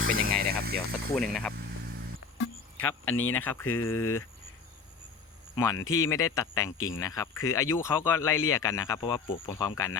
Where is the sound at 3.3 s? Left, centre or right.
Centre.